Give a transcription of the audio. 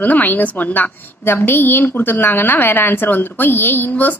வந்து -1 தான். இது அப்படியே ஏன்னு கொடுத்துருந்தாங்கன்னா வேற ஆன்சர் வந்திருக்கும். A inverse.